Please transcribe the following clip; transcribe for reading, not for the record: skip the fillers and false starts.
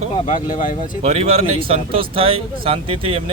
ભાગ લેવા આવ્યા છે. પરિવારને એક સંતોષ થાય, શાંતિથી એમને.